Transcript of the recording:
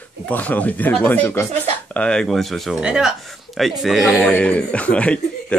バカな言ってご飯しようか。はい、ご飯しましょう。それでは。はい、せーはい。